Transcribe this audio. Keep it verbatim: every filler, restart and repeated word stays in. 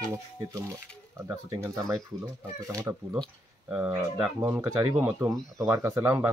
Itum dak suting kan tamai phulo tang tang ta pulo dak non kachari bo matum towar kaselam.